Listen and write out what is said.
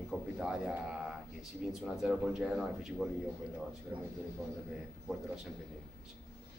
In Coppa Italia che si vinse 1-0 col Genoa e feci gol io, quello sicuramente è un ricordo che porterò sempre in mente. Sì.